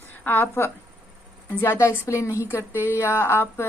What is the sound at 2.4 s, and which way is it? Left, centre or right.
Speech, left.